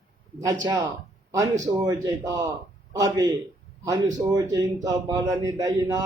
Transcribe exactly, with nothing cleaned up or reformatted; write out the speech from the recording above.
నచ అనుశోచిత అపి అనుశోచించబడనిదైనా.